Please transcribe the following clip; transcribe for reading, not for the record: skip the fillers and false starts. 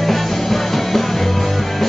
(no speech)